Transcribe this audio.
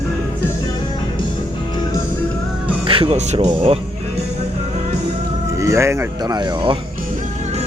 그곳으로 여행을 떠나요.